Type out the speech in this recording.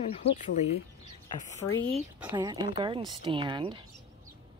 And hopefully a free plant and garden stand.